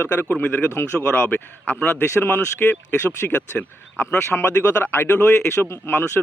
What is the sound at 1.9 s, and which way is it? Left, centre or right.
A man's voice, left.